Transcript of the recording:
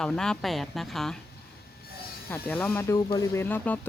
หน้า8นะคะ ค่ะเดี๋ยวเรามาดูบริเวณรอบๆ